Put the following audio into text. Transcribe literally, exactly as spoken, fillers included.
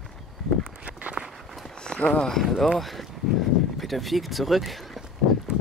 So, hallo. Peter Fieck zurück.